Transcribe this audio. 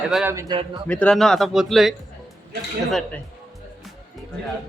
हे बघा मित्रांनो. मित्रांनो, आता पोचलोय. कसं वाटतंय?